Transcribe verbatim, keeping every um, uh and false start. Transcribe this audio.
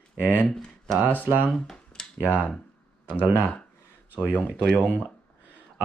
And taas lang. Yan. Tanggal na. So yung ito yung